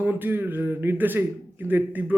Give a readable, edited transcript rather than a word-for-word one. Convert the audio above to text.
মুখ্যমন্ত্রীর নির্দেশেই কিন্তু এর তীব্র।